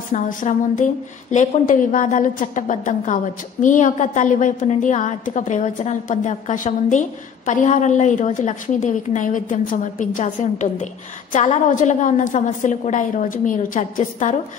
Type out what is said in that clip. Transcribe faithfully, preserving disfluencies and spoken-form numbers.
అవసరం ఉంది. లేకుంటే వివాదాలు చట్టబద్ధం కావచ్చు. మీ యొక్క తల్లి వైపు నుండి ఆర్థిక ప్రయోజనాలు పొందే అవకాశం ఉంది. పరిహారంలో ఈరోజు లక్ష్మీదేవికి నైవేద్యం సమర్పించాల్సి ఉంటుంది. చాలా రోజులుగా ఉన్న సమస్యలు కూడా ఈరోజు మీరు చర్చిస్తారు.